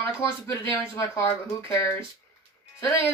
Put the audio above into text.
And of course, a bit of damage to my car, but who cares? Sitting in